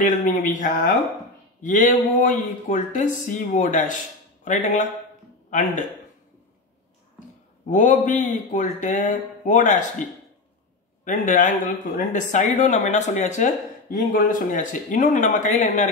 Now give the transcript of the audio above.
எழுதுவீங்க? We have AO equal to CO dash, ரைட்டுங்களா? And OB equal to O dash D. ரெண்டு angle, ரெண்டு சைடும் நம்ம என்ன சொல்லியாச்சு? ஈக்குவல்னு சொல்லியாச்சு. இன்னொன்று நம்ம கையில் என்ன?